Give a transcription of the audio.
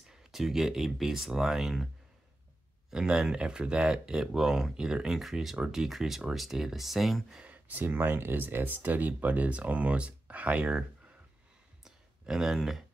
to get a baseline. And then after that, it will either increase or decrease or stay the same. See, mine is at steady, but is almost higher. And then